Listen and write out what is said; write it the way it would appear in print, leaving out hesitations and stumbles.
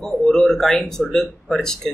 ஒரு ஒரு காயின்னு சொல்லிட்டு பறிச்சுக்கோங்க.